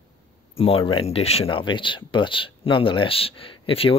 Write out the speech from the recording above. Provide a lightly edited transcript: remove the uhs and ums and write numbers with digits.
my rendition of it, but nonetheless, if you